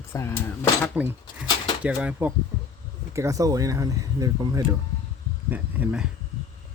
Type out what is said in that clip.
ศึกษามาพักหนึ่ง เกี่ยวกับพวก เกี่ยวกับโซ่นี่นะครับเดี๋ยวผมให้ดู เนี่ยเห็นไหม